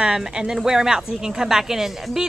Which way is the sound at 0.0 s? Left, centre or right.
Centre.